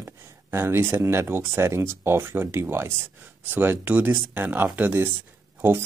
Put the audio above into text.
and reset network settings of your device. So guys, do this, and after this, hopefully.